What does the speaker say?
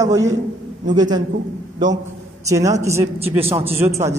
Avoye, nou get enn kou. Donk, ti ena ki ti pe santi zot swadizan